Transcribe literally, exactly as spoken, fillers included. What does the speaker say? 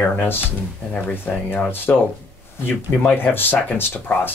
Awareness and, and everything, you know, it's still, you, you might have seconds to process.